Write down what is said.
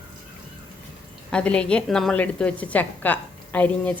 അതിലേക്ക് നമ്മളെടുത്ത് വെച്ച ചക്ക, അരിഞ്ഞ.